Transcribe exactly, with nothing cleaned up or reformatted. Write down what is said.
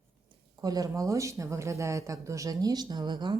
Колір молочний, виглядає так дуже ніжно, елегантно.